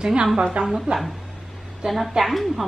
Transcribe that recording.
Sẽ ngâm vào trong nước lạnh cho nó trắng.